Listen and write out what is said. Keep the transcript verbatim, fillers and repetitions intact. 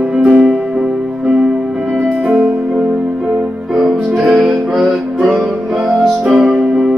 I was dead right from the start.